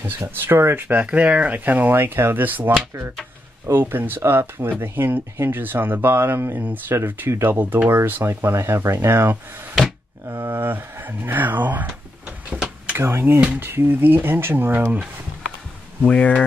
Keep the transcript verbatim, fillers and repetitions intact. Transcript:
It's got storage back there. I kind of like how this locker opens up with the hin hinges on the bottom instead of two double doors like what I have right now. Uh, now, going into the engine room where